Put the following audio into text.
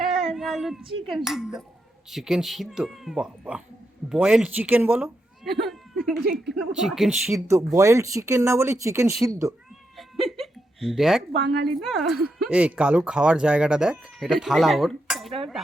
আলু চিকেন সিদ্ধ। চিকেন সিদ্ধ, বাবা, বয়েলড চিকেন বলো। চিকেন সিদ্ধ, বয়েলড চিকেন না বলে চিকেন সিদ্ধ। দেখ। বাঙালি না। এই কালুর খাওয়ার জায়গাটা দেখ, এটা থালা ওর।